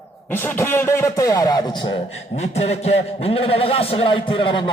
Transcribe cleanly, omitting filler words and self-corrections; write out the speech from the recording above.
വിശുദ്ധിയിൽ ദൈവത്തെ ആരാധിച്ച് നിത്യതയ്ക്ക് നിങ്ങളും അവകാശികളായി തീരണമെന്ന്.